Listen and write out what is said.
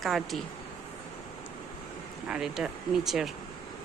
কাটি, আর এটা নিচের।